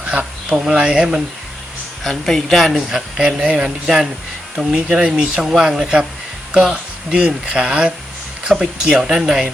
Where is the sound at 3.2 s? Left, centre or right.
Centre.